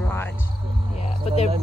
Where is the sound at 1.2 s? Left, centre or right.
Left.